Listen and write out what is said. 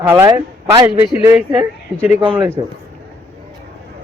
হালায় পায়েস বেশি লইছে, খিচুড়ি কম লইছে।